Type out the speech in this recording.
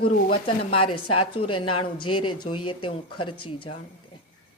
ગુરુ વચન મારે સાચું રે નાણું, જે રે જોઈએ તે હું ખર્ચી જાણું. કે.